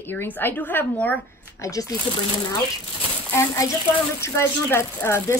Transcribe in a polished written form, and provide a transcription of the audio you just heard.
Earrings. I do have more. I just need to bring them out. And I just want to let you guys know that this